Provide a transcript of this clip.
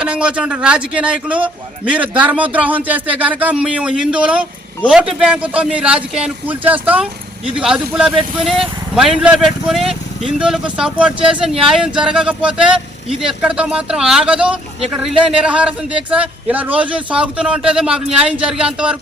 వచ్చిన రాజకీయ నాయకులు మీరు ధర్మద్రోహం చేస్తే గనక మేము హిందువులం ఓటు బ్యాంకుతో మీ రాజకీయాన్ని కూల్చేస్తాం. ఇది అదుపులో పెట్టుకుని మైండ్లో పెట్టుకుని హిందువులకు సపోర్ట్ చేసి న్యాయం జరగకపోతే ఇది ఎక్కడితో మాత్రం ఆగదు. ఇక్కడ రిలే నిరాహార దీక్ష ఇలా రోజు సాగుతూనే ఉంటుంది. మాకు న్యాయం జరిగేంత వరకు.